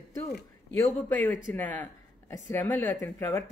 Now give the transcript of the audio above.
చెప్తూ యోబుపై వచ్చిన శ్రమలు అతని ప్రవర్తన.